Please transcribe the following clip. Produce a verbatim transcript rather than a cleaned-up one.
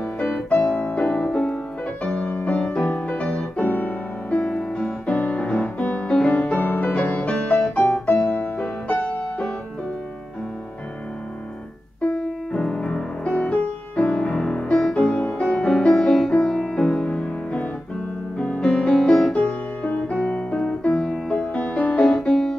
(no speech)